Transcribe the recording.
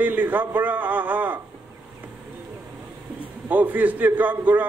Likha para aha, office te kam kura.